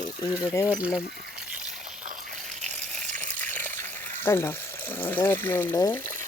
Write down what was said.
ഇവിടെ ഒരെണ്ണം കണ്ടോ, അവിടെ ഒരെണ്ണമുണ്ട്.